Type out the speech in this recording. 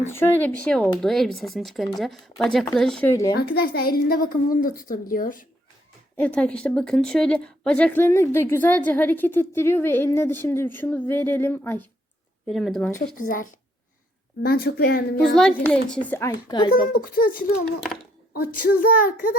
Şöyle bir şey oldu elbisesini çıkarınca. Bacakları şöyle. Arkadaşlar elinde bakın bunu da tutabiliyor. Evet arkadaşlar, bakın şöyle bacaklarını da güzelce hareket ettiriyor ve eline de şimdi şunu verelim. Ay, veremedim arkadaşlar. Çok güzel. Ben çok beğendim ya. Buzlar Kraliçesi. Ay galiba. Bakalım bu kutu açılıyor mu? Açıldı arkadaşlar.